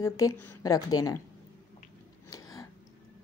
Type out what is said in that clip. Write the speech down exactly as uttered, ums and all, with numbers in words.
करके रख देना है।